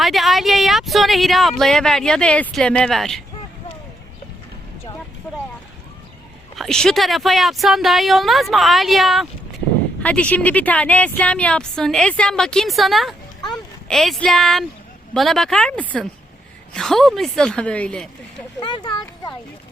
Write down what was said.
Hadi Aliye yap, sonra Hira ablaya ver ya da Eslem'e ver. Yap buraya. Şu tarafa yapsan daha iyi olmaz mı Aliye? Hadi şimdi bir tane Eslem yapsın. Eslem, bakayım sana. Eslem, bana bakar mısın? Ne olmuş sana böyle? Ben daha güzel.